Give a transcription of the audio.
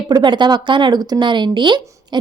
ఎప్పుడు పెడతావు అక్క అని అడుగుతున్నారండి.